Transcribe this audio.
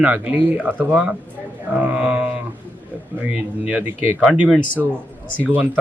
ಆಗಲಿ ಅಥವಾ ಅದಕ್ಕೆ ಕಾಂಡಿಮೆಂಟ್ಸು ಸಿಗುವಂಥ.